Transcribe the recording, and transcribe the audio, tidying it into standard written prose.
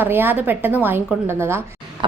അറിയാതെ പെട്ടെന്ന് വാങ്ങിക്കൊണ്ടുവന്നതാണ്.